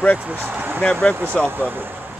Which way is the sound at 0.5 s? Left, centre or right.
Right.